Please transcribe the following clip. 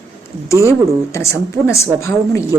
దేవుడు తన సంపూర్ణ స్వభావమును.